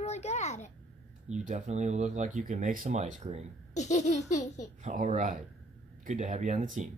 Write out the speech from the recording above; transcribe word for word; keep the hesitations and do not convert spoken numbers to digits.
Really good at it. You definitely look like you can make some ice cream. All right. Good to have you on the team.